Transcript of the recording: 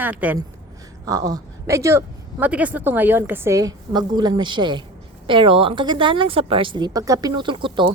Natin. Oo. Medyo matigas na to ngayon kasi magulang na siya eh. Pero ang kagandahan lang sa parsley, pagka pinutol ko to,